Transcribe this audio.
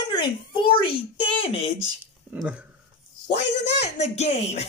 140 damage? Why isn't that in the game?